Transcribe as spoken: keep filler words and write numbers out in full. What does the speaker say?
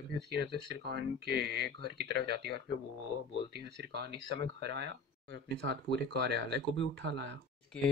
तभी उसकी नज़र सिरकान के घर की तरफ जाती है और फिर वो बोलती है, सिरकान इस समय घर आया और अपने साथ पूरे कार्यालय को भी उठा लाया। इसके।